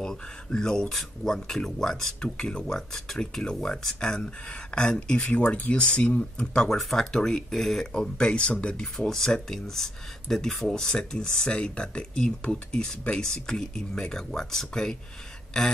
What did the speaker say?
Loads 1 kilowatts, 2 kilowatts, 3 kilowatts, and if you are using PowerFactory based on the default settings, the default settings say that the input is basically in megawatts, okay?